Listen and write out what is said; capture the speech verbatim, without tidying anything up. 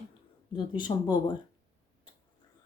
যদি সম্ভব হয়।